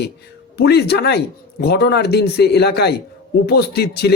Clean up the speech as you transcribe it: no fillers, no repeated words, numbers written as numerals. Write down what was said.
Police জানায়, ঘটনার দিন সে এলাকায় উপস্থিত ছিলেন।